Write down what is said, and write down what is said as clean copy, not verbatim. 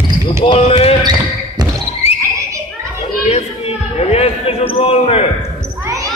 Rzut wolny. Niebieski. Niebieski rzut wolny.